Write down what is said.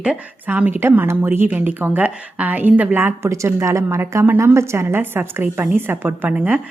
சாமிக்கிட்ட மனமுருகி வேண்டிக்கோங்க. இந்த விளாக் பிடிச்சிருந்தாலும் மறக்காமல் நம்ம சேனலை சப்ஸ்கிரைப் பண்ணி சப்போர்ட் பண்ணுங்கள்.